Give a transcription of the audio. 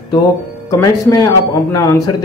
तो कमेंट्स में आप अपना आंसर।